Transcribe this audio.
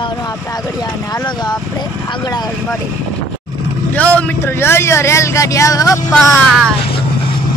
આપણે આગળ અને હાલો તો આપણે આગળ આગળ મળી. જો મિત્રો, જોઈ લો, રેલગાડી આવે. હપ્પા.